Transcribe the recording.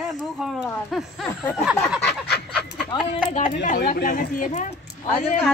और इन्होंने गाजर का हलवा खिलाना चाहिए था। और ये।